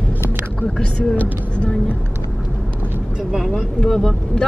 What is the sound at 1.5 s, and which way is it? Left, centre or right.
Vehicle, left.